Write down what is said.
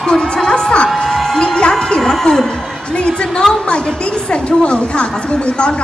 คุณชลศักดิ์นิยธีรกุล Regional Marketing Central World ค่ะขอเสียงปรบมือต้อนรับ